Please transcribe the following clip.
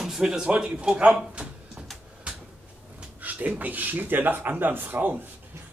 Für das heutige Programm. Ständig schielt er nach anderen Frauen.